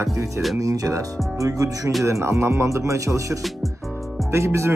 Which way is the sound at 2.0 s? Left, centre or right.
Right.